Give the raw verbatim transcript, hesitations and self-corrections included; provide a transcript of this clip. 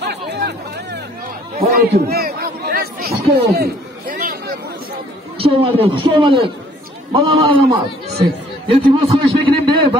Хуш омадед, хуш омадед. Мана марҳамат. Илтимос, хоҳиш мекунем, не.